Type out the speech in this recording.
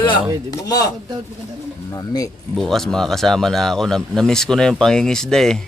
Mami. Bukas makakasama na ako. Na-miss ko na yung pangingisda eh.